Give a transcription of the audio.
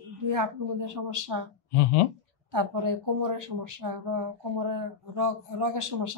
দুই হাঁটুর মধ্যে সমস্যা, হুম হুম। তারপরে কোমরের সমস্যা, কোমরের রগের সমস্যা।